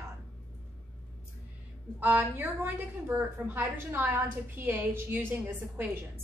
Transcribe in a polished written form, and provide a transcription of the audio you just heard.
You're going to convert from hydrogen ion to pH using this equation.